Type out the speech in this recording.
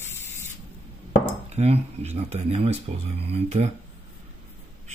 Така, жената я няма, използвай момента.